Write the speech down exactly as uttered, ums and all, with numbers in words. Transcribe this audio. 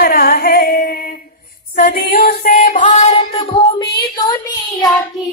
है। सदियों से भारत भूमि दुनिया की।